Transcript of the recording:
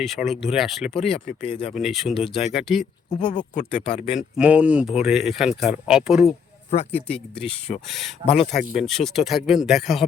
এই সড়ক ধরে আসলে পরেই আপনি পেয়ে যাবেন এই সুন্দর জায়গাটি, উপভোগ করতে পারবেন মন ভরে এখানকার অপরূপ প্রাকৃতিক দৃশ্য। ভালো থাকবেন, সুস্থ থাকবেন, দেখা হবে।